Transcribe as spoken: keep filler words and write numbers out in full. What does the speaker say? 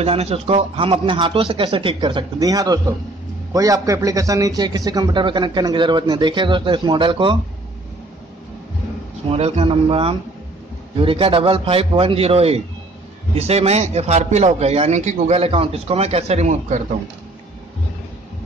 जाने से उसको हम अपने हाथों से कैसे ठीक कर सकते हैं। जी हाँ दोस्तों, कोई आपको एप्लीकेशन नहीं चाहिए, किसी कंप्यूटर पर कनेक्ट करने की ज़रूरत नहीं। देखिए दोस्तों, इस मॉडल को, इस मॉडल का number Yureka double five one zero eight, इसे मैं F R P lock है यानी कि गूगल अकाउंट, इसको मैं कैसे रिमूव करता हूँ।